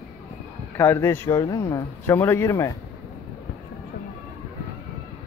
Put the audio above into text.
Kardeş gördün mü? Çamura girme. Çok çabuk.